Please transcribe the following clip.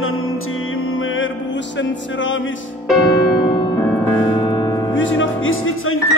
Antimerbus en Ceramis. Lysimach ist nicht sein.